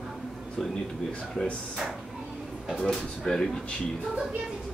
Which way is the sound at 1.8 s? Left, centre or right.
Centre.